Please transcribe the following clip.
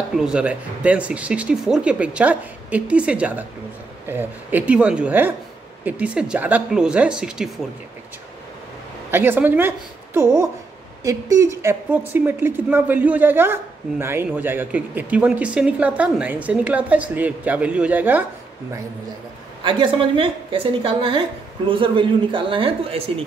Closure है then 64 की अपेक्षा 80 से ज़्यादा क्लोजर है, 81 जो है 80 से ज़्यादा क्लोज है 64 की अपेक्षा। आ गया समझ में? तो 80 अप्रोक्सीमेटली कितना वैल्यू हो जाएगा, 9 हो जाएगा, क्योंकि 81 किससे निकला था, 9 से निकला था, इसलिए क्या वैल्यू हो जाएगा, 9 हो जाएगा। आ गया समझ में कैसे निकालना है, क्लोजर वैल्यू निकालना है तो ऐसे निकालना।